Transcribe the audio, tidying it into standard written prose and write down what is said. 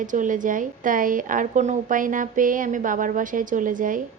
চলে যাই। তাই আর কোনো উপায় না পেয়ে আমি বাবার বাসায় চলে যাই।